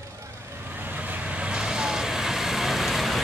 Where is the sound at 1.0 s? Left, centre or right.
Right.